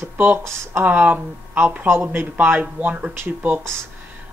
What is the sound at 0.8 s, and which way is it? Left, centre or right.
Speech, right.